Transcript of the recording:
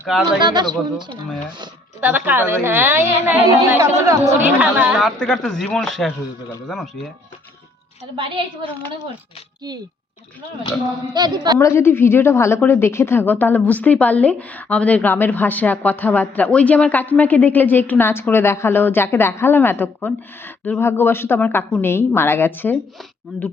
কাজ আগে গেল কত মেয়ে। দাদা কারে নাই নাই। কাটতে কাটতে জীবন শেষ হয়ে যেত কালকে, জানো সে। বাড়ি আইছি বলে মনে পড়ছে কি। তোমরা যদি ভিডিওটা ভালো করে দেখে থাকো তাহলে বুঝতেই পারলে আমাদের গ্রামের ভাষা, কথাবার্তা। ওই যে আমার কাকিমাকে দেখলে যে একটু নাচ করে দেখালো, যাকে দেখালাম এতক্ষণ, দুর্ভাগ্যবশত আমার কাকু নেই, মারা গেছে।